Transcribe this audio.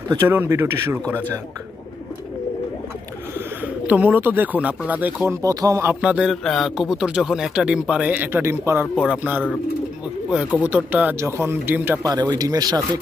তো চলুন ভিডিওটি শুরু করা যাক। তো মূলত দেখুন, আপনারা দেখুন, প্রথম আপনাদের কবুতর যখন একটা ডিম পারে, একটা ডিম পাড়ার পর আপনার কবুতরটা যখন ডিমটা পারে, ওই ডিমের সাথে